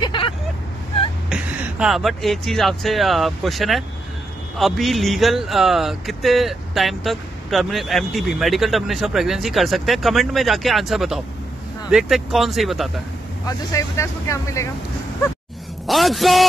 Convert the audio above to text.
हाँ, बट एक चीज आपसे क्वेश्चन है, अभी लीगल कितने टाइम तक MTP medical termination of pregnancy कर सकते हैं? कमेंट में जाके आंसर बताओ। हाँ। देखते हैं कौन सही बताता है। और जो सही बताया उसको क्या मिलेगा?